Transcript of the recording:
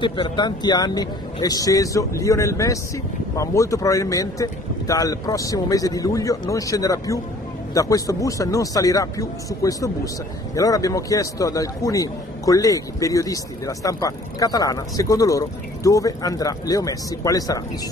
Per tanti anni è sceso Lionel Messi, ma molto probabilmente dal prossimo mese di luglio non scenderà più da questo bus, non salirà più su questo bus. E allora abbiamo chiesto ad alcuni colleghi periodisti della stampa catalana, secondo loro, dove andrà Leo Messi, quale sarà il suo.